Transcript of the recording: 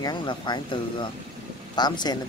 Ngắn là khoảng từ 8 cm.